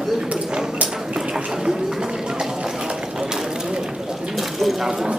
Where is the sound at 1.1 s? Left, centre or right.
Right.